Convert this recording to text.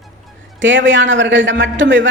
தேவையானவர்களிடம் மட்டும்.